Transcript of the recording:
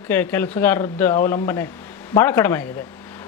ಕೆಲಸಗಾರರದ್ದು ಅವಲಂಬನೆ ಭಾಳ ಕಡಿಮೆ ಆಗಿದೆ.